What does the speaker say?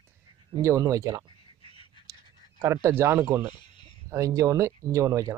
இங்கே ஒன்று வைக்கலாம். கரெக்டாக ஜானுக்கு ஒன்று, அது இங்கே ஒன்று, இங்கே ஒன்று வைக்கலாம்.